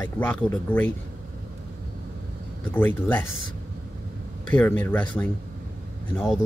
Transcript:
Like Rocco the Great Less, Pyramid Wrestling, and all those.